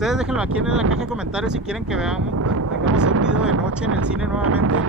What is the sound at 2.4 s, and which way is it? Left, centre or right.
Wind noise, right.